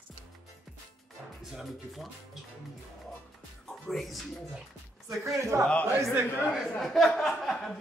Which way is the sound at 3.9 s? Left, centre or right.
Centre.